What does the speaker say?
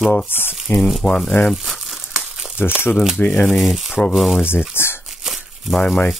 Slots in one amp. There shouldn't be any problem with it by my